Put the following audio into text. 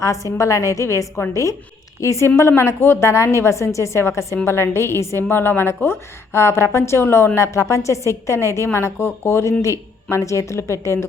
ఆ సింబల్ అనేది వేసుకోండి. ఈ సింబల్ మనకు ధనాన్ని వశం చేసే ఒక సింబల్ అండి. ఈ సింబల్లో మనకు ప్రపంచంలో ఉన్న ప్రపంచ శక్తి అనేది మనకు కోరింది మన చేతులు పెట్టేందుకు.